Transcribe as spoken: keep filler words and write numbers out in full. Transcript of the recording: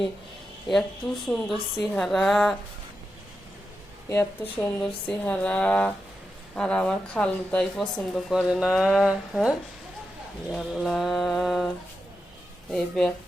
এত সুন্দর চেহারা, এত সুন্দর চেহারা, আর আমার খালু তাই পছন্দ করে না। হ্যাঁ, আল্লাহ, এই ব্যাগ।